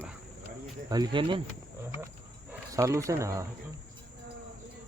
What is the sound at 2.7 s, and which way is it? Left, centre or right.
Speech, centre.